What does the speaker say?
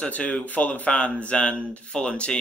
To Fulham fans and Fulham team.